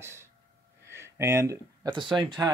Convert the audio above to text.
And at the same time,